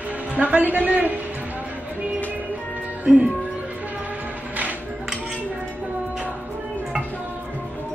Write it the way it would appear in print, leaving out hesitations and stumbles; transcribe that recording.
Nakali ka na.